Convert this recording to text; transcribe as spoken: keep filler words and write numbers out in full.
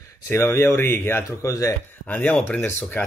Se va via Origi, altro cos'è? Andiamo a prendere sto cazzo.